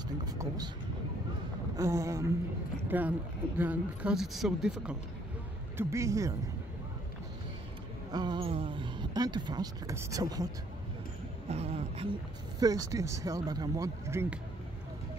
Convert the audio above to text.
Of course. Then because it's so difficult to be here and to fast because it's so hot. I'm thirsty as hell, but I won't drink.